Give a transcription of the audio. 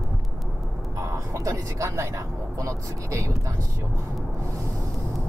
あ、本当に時間ないな。もうこの次で U ターンしよう。